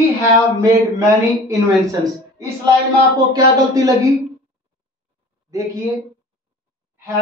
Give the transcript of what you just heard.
Have made many inventions. इस line में आपको क्या गलती लगी? देखिए,